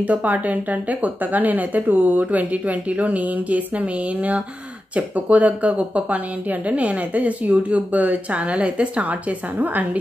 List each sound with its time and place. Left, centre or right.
0.0 s a woman's voice: right